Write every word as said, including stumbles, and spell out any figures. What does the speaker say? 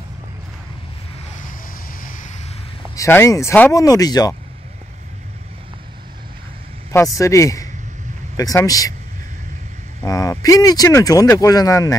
샤인 사 번 홀이죠. 파삼 백삼십. 어, 핀 위치는 좋은데 꽂아놨네.